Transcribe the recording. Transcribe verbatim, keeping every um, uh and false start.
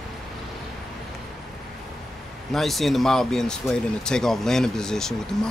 Now you're seeing the model being displayed in the takeoff landing position with the model.